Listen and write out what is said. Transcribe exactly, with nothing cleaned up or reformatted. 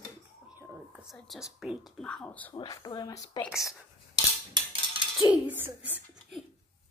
Because I just painted my house, I have to wear my specs. Jesus.